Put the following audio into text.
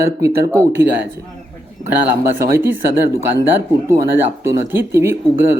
તર્ક વિતર્કો ઉઠી રહ્યા છે. ઘણા લાંબા સમયથી સદર દુકાનદાર પૂરતું અનાજ આપતો નથી તેવી ઉગ્ર.